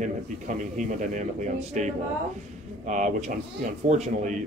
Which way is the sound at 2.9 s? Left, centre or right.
Right.